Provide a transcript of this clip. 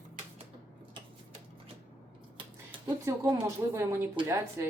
Тут цілком можлива і маніпуляція.